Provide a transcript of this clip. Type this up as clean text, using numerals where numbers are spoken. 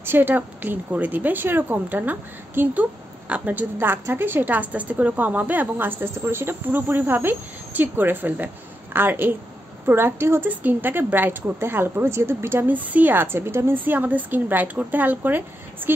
সেটা ক্লিন করে দিবে, সেরকমটা না। কিন্তু আপনার যদি দাগ থাকে সেটা আস্তে আস্তে করে কমাবে এবং আস্তে আস্তে করে সেটা পুরোপুরিভাবেই ঠিক করে ফেলবে। আর এই প্রোডাক্টটি হচ্ছে স্কিনটাকে ব্রাইট করতে হেল্প করবে, যেহেতু ভিটামিন সি আছে, ভিটামিন সি আমাদের স্কিন ব্রাইট করতে হেল্প করে, স্কিন।